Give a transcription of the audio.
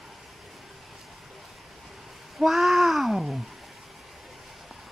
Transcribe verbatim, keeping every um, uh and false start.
Wow.